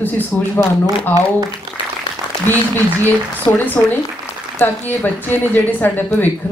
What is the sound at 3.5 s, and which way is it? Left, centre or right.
A woman's voice, left.